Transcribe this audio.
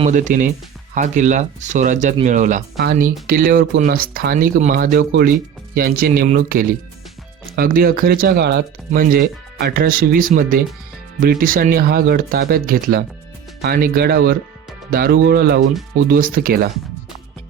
मदतीने हा किल्ला स्वराज्यात मिळवला आणि किल्ल्यावर पुन्हा स्थानिक महादेव कोळी यांची नेमणूक केली. अगदी अखेरच्या काळात म्हणजे 1820मध्ये ब्रिटिशांनी हा गड ताब्यात घेतला आणि गडावर दारुगोळा लावून उद्ध्वस्त केला.